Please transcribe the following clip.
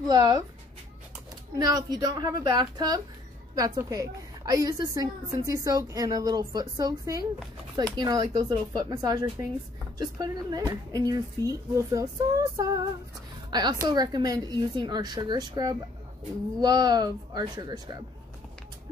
Love. Now, if you don't have a bathtub, that's okay. I use a Scentsy Soak and a little foot soak thing. It's like, you know, like those little foot massager things. Just put it in there and your feet will feel so soft. I also recommend using our sugar scrub. Love our sugar scrub.